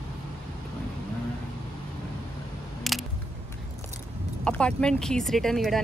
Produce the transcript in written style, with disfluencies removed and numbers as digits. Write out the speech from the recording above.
Apartment keys return ఇవ్వడానికి.